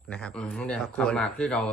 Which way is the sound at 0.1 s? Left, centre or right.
Centre.